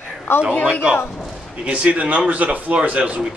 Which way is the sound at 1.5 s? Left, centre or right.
Right.